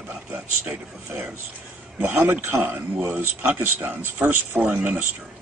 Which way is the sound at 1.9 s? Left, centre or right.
Right.